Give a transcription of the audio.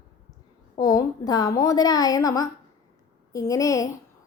ഓം ദാമോദരായ നമ. ഇങ്ങനെ.